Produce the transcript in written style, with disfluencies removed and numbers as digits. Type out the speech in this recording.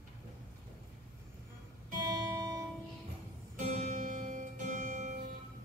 (no speech)